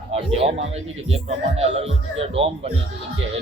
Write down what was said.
કહેવામાં આવે છે કે જે પ્રમાણે અલગ અલગ જગ્યાએ ડોમ બન્યો છે, જેમ કે.